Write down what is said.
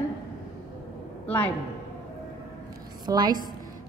Lime, slice.